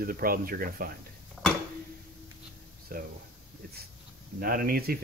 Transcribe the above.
Are the problems you're going to find. So it's not an easy